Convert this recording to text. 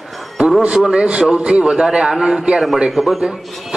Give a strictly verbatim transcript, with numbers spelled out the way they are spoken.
પુરુષોને સૌથી વધારે આનંદ ક્યારે મળે ખબર છે?